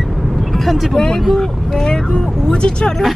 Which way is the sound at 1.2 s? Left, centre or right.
Centre.